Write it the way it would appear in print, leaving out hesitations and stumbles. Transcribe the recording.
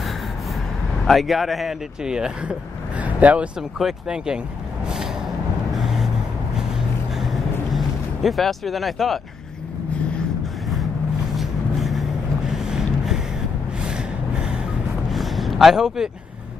I gotta hand it to you. That was some quick thinking. You're faster than I thought. I hope it.